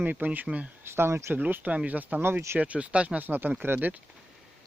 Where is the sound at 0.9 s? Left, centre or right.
Right.